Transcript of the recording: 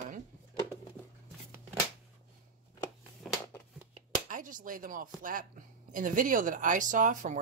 I just lay them all flat. In the video that I saw from